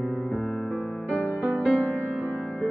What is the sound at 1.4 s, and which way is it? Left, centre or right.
Music, right.